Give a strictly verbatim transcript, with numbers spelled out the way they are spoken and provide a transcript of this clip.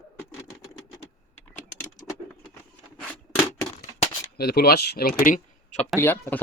ফুল wash এবং fitting সব clear. এখন।